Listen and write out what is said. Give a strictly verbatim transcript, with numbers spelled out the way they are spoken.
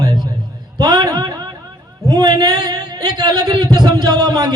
છે, પણ હું એને એક અલગ રીતે સમજાવવા માંગીશ.